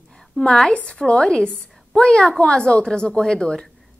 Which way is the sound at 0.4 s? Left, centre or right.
Centre.